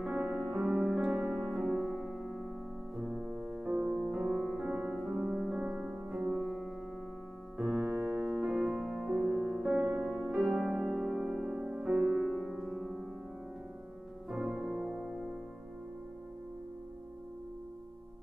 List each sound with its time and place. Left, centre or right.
0.0 s music: centre
7.5 s piano: centre
8.8 s music: centre
14.3 s music: centre